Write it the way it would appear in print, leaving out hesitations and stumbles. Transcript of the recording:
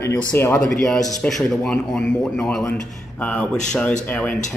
And you'll see our other videos, especially the one on Moreton Island, which shows our antenna.